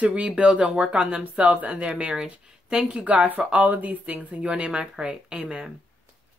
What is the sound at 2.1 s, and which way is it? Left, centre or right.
Speech, centre.